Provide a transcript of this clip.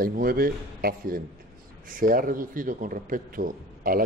Accidentes. Se ha reducido con respecto al